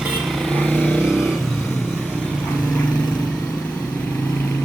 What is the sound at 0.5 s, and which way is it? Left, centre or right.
Vehicle, centre.